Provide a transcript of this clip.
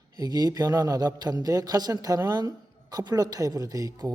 여기 변환 아답터인데 카센타는 커플러 타입으로 되어 있고.